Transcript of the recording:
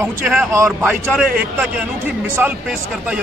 पहुंचे हैं और भाईचारे एकता की अनूठी मिसाल पेश करता यह।